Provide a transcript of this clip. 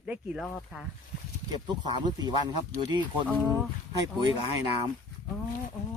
ได้กี่รอบคะ เก็บทุก3 หรือ 4 วันครับ อยู่ที่คน อ๋อ ให้ปุ๋ยกับให้น้ำ อ๋ออ๋อ